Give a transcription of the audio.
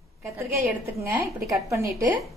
கத்திரிக்காய் எடுத்துக்கங்க. இப்படி கட் பண்ணிட்டு.